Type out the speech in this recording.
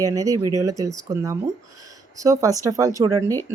అనేది ఈ వీడియోలో తెలుసుకుందాము. So first of all చూడండి,